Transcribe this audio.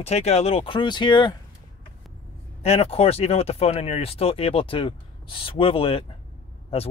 Take a little cruise here. And of course, even with the phone in here, you're still able to swivel it as